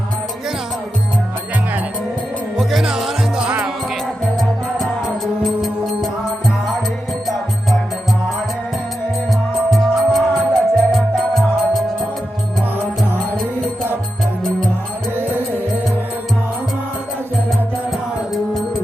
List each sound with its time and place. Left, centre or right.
2.6 s music: centre
4.4 s music: centre
9.6 s music: centre
15.1 s music: right